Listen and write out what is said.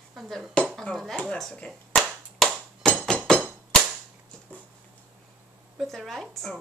On the left. Left, okay. With the right. Oh.